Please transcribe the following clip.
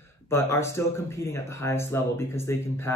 but are still competing at the highest level because they can pass.